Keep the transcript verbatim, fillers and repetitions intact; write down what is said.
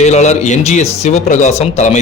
செயலாளர் N G S Sivaprakasam தலைமை.